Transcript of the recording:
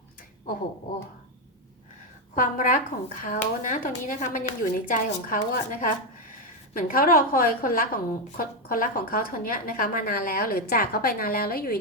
โอ้โห ความรักของเขานะตรงนี้นะคะมันยังอยู่ในใจของเขาอะนะคะ เหมือนเขารอคอยคนรักของเขาคนนี้นะคะ มานานแล้วหรือจากเขาไปนานแล้วแล้วอยู่